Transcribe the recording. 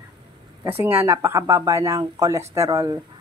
Kasi nga napakababa ng cholesterol.